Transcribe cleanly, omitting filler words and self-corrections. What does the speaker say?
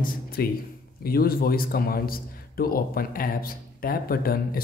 3. Use voice commands to open apps. Tap button.